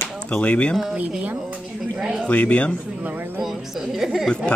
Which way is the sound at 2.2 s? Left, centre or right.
Left.